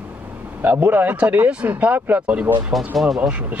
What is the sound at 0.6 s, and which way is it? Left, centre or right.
Speech, right.